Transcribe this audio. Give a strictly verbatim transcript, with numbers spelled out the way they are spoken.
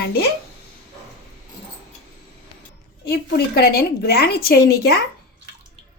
అండి. ఇప్పుడు ఇక్కడ నేను గ్రానీ చైనికా.